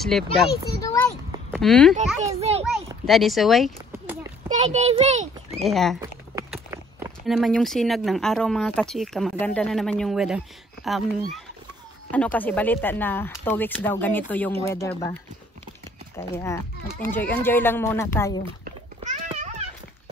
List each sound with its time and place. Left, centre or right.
0.0 s speech: centre
2.6 s a sound: centre
4.5 s a child's voice: centre
5.6 s speech: centre
12.1 s speech: centre
16.2 s speech: centre
18.6 s a sound: centre